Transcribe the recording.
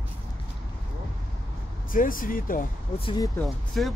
Це освіта, освіта, це.